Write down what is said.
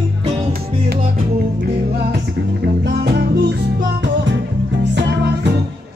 Pela cor lilás, tá na luz do amor, céu azul.